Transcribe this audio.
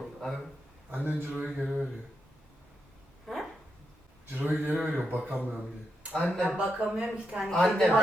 Annem. Annen Ciro'yu geri veriyor. Ha? Ciro'yu geri veriyor bakamıyorum diye. Annem. Ben bakamıyorum, iki tane Annem. kedi var.